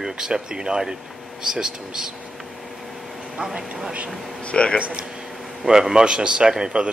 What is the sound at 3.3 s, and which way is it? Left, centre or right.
Speech, centre.